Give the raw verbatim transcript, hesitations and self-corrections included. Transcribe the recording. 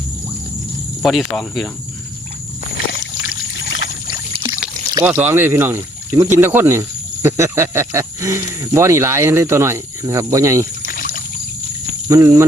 บ่อที่สองพี่น้อง บ่อสองเลยพี่น้องนี่สิมากินแตะคนนี่ บ่อนี่หลายเลยตัวหน่อยนะครับบ่อใหญ่ มันมัน